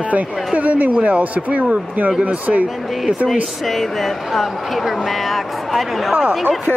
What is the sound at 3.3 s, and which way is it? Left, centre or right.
Speech, centre.